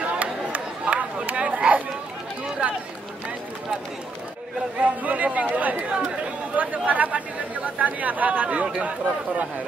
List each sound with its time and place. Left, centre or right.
0.2 s chatter: right
4.7 s chatter: right
5.9 s chatter: centre
6.5 s chatter: right
6.9 s speech: right
8.6 s speech: centre